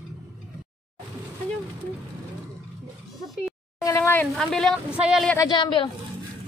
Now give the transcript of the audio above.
Ayo. Sepi. Yang lain, ambil yang saya lihat aja, ambil.